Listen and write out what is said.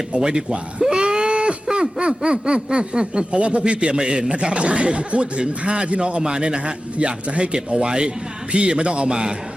เอาไว้ดีกว่า เพราะว่าพวกพี่เตรียมมาเองนะครับ พูดถึงผ้าที่น้องเอามาเนี่ยนะฮะ อยากจะให้เก็บเอาไว้ พี่ไม่ต้องเอามา